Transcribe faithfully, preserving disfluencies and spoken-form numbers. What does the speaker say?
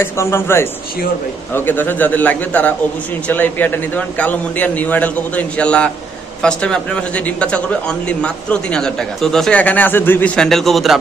Confirm price? Sure ভাই। ওকে দর্শক, যাদের লাগবে তারা অবশ্যই ইনশাল্লাহ এই পেয়ারটা নিতে পারেন। কালো মুন্ডিয়ার নিউ আইডাল কবুতর, ইনশাল্লাহ ফার্স্ট টাইম আপনার বাসায় যে ডিম বাচ্চা করবে, অনলি মাত্র তিন হাজার টাকা। তো দর্শক, এখানে আছে দুই পিস ফ্যান্ডেল কবুতর।